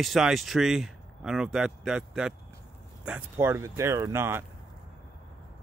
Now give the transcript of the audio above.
Size tree. I don't know if that's part of it there or not.